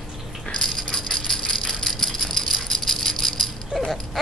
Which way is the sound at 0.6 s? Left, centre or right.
Left.